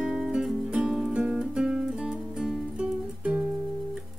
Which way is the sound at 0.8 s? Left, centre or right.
Centre.